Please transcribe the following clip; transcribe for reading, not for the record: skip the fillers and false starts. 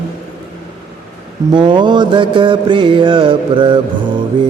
Modak Priya Prabhu.